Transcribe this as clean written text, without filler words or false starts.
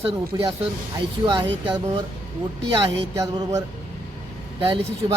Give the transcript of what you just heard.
OPD असन, ICU आहे, त्याचबरोबर OT आहे, त्याचबरोबर डायलिसिस विभाग.